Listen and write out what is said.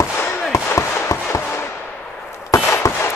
Be ready. Stand by.